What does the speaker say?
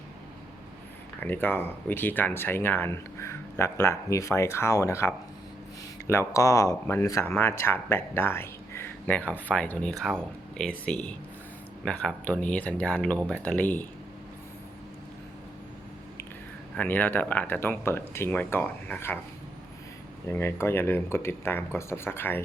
อันนี้ก็วิธีการใช้งาน หลักๆมีไฟเข้านะครับ แล้วก็มันสามารถชาร์จแบตได้ นะครับ ไฟตัวนี้เข้า AC นะครับ ตัวนี้สัญญาณ low battery อันนี้เราจะอาจจะต้องเปิดทิ้งไว้ก่อนนะครับ ยังไงก็อย่าลืมกดติดตามกด Subscribe.